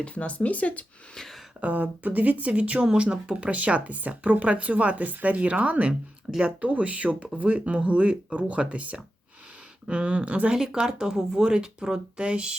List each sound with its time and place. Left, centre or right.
0.0 s speech: left
1.6 s speech: right
10.5 s speech: centre